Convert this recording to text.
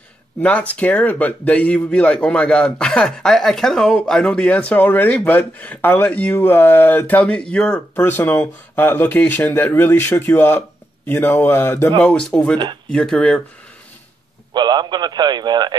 Not scared, but that you would be like, oh my God, I kind of hope I know the answer already, but I'll let you tell me your personal location that really shook you up, the most over your career. Well, I'm going to tell you, man,